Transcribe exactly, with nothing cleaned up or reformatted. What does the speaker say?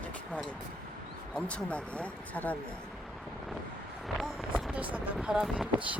이렇게 많이 엄청나게 자랐네요. 아, 산들산들 바람이 이렇게.